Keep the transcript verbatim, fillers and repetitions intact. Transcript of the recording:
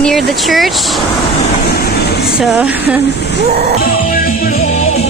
Near the church. So.